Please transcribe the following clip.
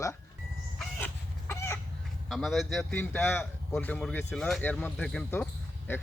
আমাদের যে তিনটা পোলট্রি মুরগি ছিল এর মধ্যে কিন্তু।